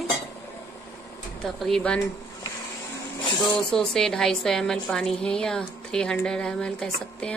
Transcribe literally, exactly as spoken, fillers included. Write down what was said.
तकरीबन दो सौ से ढाई सौ एम एल पानी है या तीन सौ एम एल कह सकते हैं।